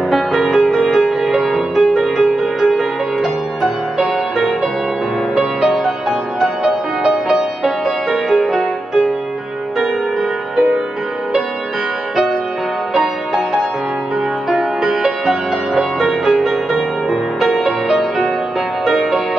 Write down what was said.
(no speech)